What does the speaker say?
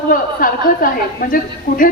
सारखंच आहे, म्हणजे कुठे.